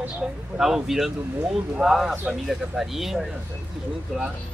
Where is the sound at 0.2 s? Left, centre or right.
Centre.